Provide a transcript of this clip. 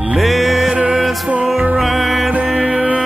Letters for writing.